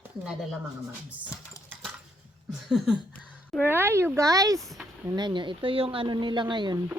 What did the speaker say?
Nadala, mga mams. Where are you guys? Tingnan nyo, ito yung ano nila ngayon.